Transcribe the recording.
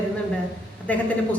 വരുന്നുണ്ട്. അദ്ദേഹത്തിന്റെ.